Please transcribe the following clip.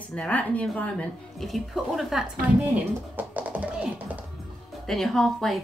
And they're out in the environment. If you put all of that time in, then you're halfway.